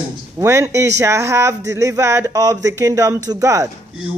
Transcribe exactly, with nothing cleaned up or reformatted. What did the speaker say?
When he shall have delivered up the kingdom to God. He.